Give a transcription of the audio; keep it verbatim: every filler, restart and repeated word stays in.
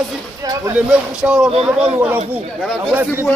Ulemevu shawa wanono banu wanavu.